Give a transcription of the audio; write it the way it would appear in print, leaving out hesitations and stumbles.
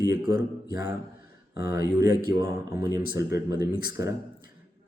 Acre ह्या urea किंवा ammonium सल्फेटमध्ये mix करा.